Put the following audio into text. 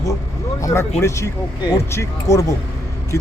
আমরা করেছি, করছি, করব।